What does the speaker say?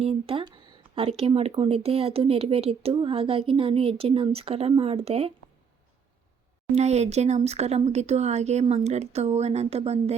ಅಂತ ಹರಕೆ ಮಾಡಿಕೊಂಡಿದ್ದೆ, ಅದು ನೆರವೇರಿತ್ತು. ಹಾಗಾಗಿ ನಾನು ಹೆಜ್ಜೆ ನಮಸ್ಕಾರ ಮಾಡಿದೆ. ಇನ್ನು ಹೆಜ್ಜೆ ನಮಸ್ಕಾರ ಮುಗೀತು. ಹಾಗೆ ಮಂಗಳಾರತಿ ತಗೋಣ ಅಂತ ಬಂದೆ.